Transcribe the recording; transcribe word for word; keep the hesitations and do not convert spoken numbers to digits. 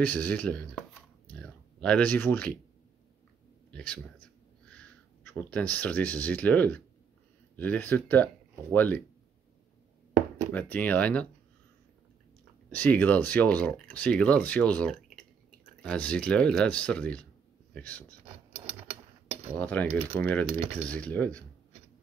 زيت العود غادا سي فولكي ياك سمعت شكون تنسرديس زيت العود زيد حتى تا غوالي ماتيني غاينا سي قضاض سي وزرو سي قضاض سي وزرو هاد زيت العود هاد السرديل ياك سمعت. وغاترين قال لكم راه ديك زيت العود.